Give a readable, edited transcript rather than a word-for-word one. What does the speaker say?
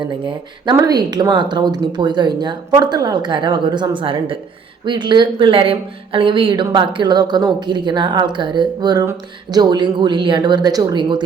ഉണ്ടെങ്കിൽ നമ്മൾ വീട്ടിൽ മാത്രം ഒതുങ്ങിപ്പോയി കഴിഞ്ഞാൽ പുറത്തുള്ള ആൾക്കാരെ വക ഒരു സംസാരമുണ്ട്. വീട്ടിൽ പിള്ളേരെയും അല്ലെങ്കിൽ വീടും ബാക്കിയുള്ളതൊക്കെ നോക്കിയിരിക്കുന്ന ആൾക്കാർ വെറും ജോലിയും കൂലിയും ഇല്ലാണ്ട് വെറുതെ ചൊറിയും കുത്തി.